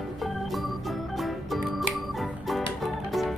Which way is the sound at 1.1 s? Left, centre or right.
Centre.